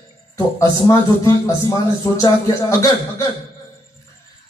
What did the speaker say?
तो अस्मा जो थी, अस्मा ने सोचा कि अगर।